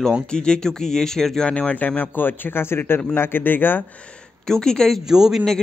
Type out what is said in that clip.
Long कीजिए, क्योंकि ये शेयर जो आने वाले टाइम में आपको अच्छे खासे रिटर्न बना के देगा। क्योंकि गाइस जो भी नेगेटिव।